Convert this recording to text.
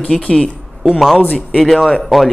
Aqui que o mouse, ele é, olha,